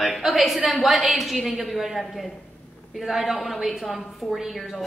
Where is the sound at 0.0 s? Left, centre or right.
Centre.